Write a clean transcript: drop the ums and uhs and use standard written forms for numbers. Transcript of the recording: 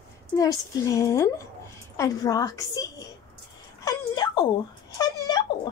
There's Flynn and Roxy. Hello, hello.